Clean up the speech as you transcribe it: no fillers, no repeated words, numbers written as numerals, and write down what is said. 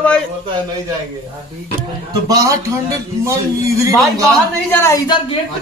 भाई बोलता है नहीं जाएंगे तो बाहर ठंड मैं इधर ही भाई बाहर नहीं जाना, इधर गेट।